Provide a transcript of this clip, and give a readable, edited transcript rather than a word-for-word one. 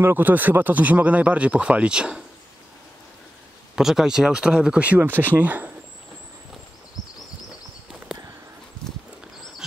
Roku to jest chyba to, czym się mogę najbardziej pochwalić. Poczekajcie, ja już trochę wykosiłem wcześniej.